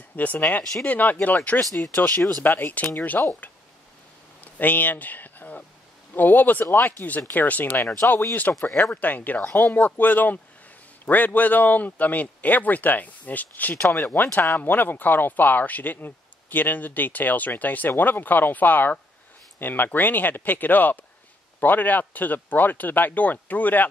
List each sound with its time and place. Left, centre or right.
0.1 s speech: left
4.4 s speech: left
8.0 s speech: left
8.5 s speech: left